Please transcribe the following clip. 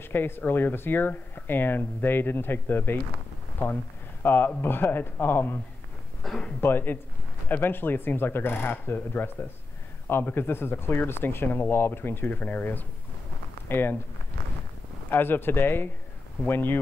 Case earlier this year, and they didn't take the bait, pun. But eventually it seems like they're going to have to address this because this is a clear distinction in the law between two different areas. And as of today, when you